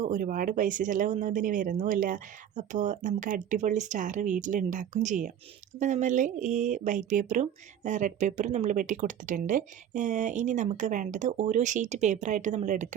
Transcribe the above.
ഒരുപാട് പൈസ ചിലവൊന്നും ഇതിന് വരുന്നുമില്ല. അപ്പോൾ നമുക്ക് അടിപൊളി സ്റ്റാർ വീട്ടിലുണ്ടാക്കുകയും ചെയ്യാം. അപ്പോൾ നമ്മൾ ഈ വൈറ്റ് പേപ്പറും റെഡ് പേപ്പറും നമ്മൾ വെട്ടി കൊടുത്തിട്ടുണ്ട്. ഇനി നമുക്ക് വേണ്ടത് ഓരോ ഷീറ്റ് പേപ്പറായിട്ട് നമ്മൾ എടുക്കണം.